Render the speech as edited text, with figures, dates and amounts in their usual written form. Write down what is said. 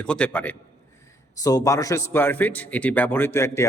হতে পারে। So 1200 square feet, এটি ব্যবহৃত একটি।